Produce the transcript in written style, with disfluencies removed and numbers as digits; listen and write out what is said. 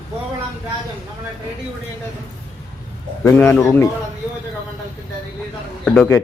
കോവളം രാജൻ, നമ്മളെ ട്രേഡ് യൂണിയന്റെ വെങ്ങാനൂർ ഉണ്ണി, കോവളം നിയോജക മണ്ഡലത്തിന്റെ ലീഡർ. അഡ്വക്കേറ്റ്.